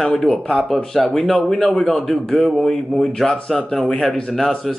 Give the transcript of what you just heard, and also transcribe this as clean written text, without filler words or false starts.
We do a pop-up shop. We know we're gonna do good when we drop something and we have these announcements.